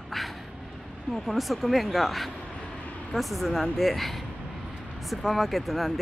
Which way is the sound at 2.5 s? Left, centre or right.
Left.